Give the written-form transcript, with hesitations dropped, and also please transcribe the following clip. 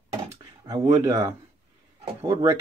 I would